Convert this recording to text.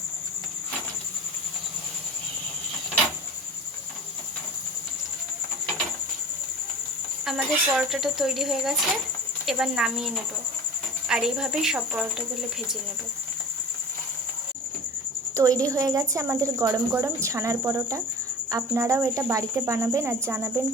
আমাদের পরোটাটা তৈরি হয়ে গেছে, এবার নামিয়ে নেব। আর এইভাবেই সব পরোটাগুলো ভেজে নেব। তৈরি হয়ে গেছে আমাদের গরম গরম ছানার পরোটা। আপনারাও এটা বাড়িতে বানাবেন আর জানাবেন।